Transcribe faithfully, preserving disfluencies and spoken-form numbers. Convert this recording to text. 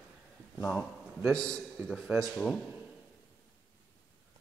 Now this is the first room.